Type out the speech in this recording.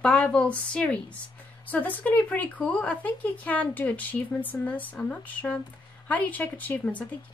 Bible series. So this is going to be pretty cool. I think you can do achievements in this. I'm not sure. How do you check achievements? I think you